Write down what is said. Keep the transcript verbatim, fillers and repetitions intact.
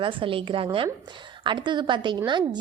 சொல்லிக்கிறாங்க. அடுத்தது பார்த்தீங்கன்னா.